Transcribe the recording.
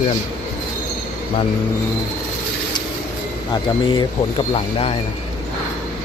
พื่อน มัน อาจจะมีผลกับหลังได้นะ